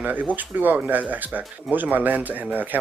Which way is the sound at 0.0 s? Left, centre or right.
Right.